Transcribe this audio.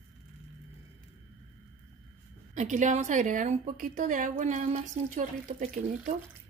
Aquí le vamos a agregar un poquito de agua, nada más un chorrito pequeñito.